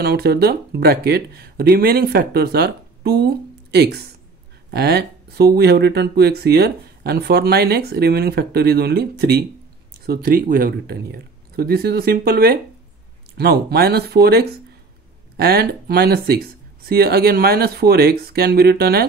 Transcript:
Outside the bracket, remaining factors are 2x, and so we have written 2x here, and for 9x remaining factor is only 3, so 3 we have written here. So this is a simple way. Now minus 4x and minus 6. See again, minus 4x can be written as